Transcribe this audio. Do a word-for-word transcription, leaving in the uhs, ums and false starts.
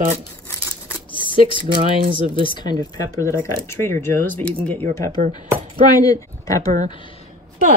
About six grinds of this kind of pepper that I got at Trader Joe's, but you can get your pepper grinded pepper. But